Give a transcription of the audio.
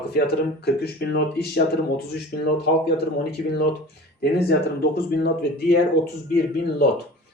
Vakıf Yatırım 43 bin lot, İş Yatırım 33 bin lot, Halk Yatırım 12 bin lot, Deniz Yatırım 9 bin lot ve diğer 31 bin lot.